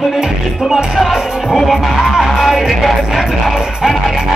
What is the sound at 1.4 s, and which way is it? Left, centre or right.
Music, centre.